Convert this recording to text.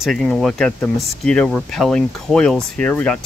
Taking a look at the mosquito repelling coils here, we got